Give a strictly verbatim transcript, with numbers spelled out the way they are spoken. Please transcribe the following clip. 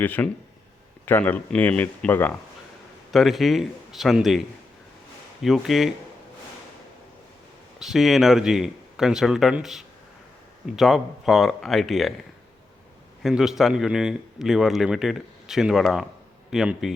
Education channel नियमित बघा. तर ही संधी U K C Energy Consultants job for I T I, Hindustan Unilever Limited, Chhindwara, M P.